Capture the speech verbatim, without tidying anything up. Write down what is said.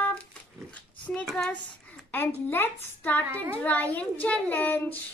Snickers and let's start the drawing challenge.